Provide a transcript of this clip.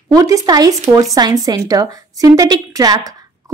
పూర్తిస్థాయి sports science centre, synthetic track,